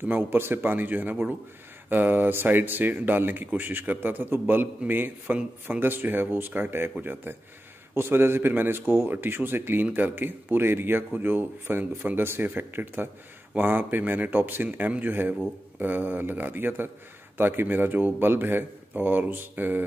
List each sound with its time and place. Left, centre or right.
0.1 s speech: right